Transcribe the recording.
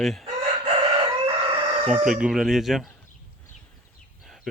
Komple gübreleyeceğim.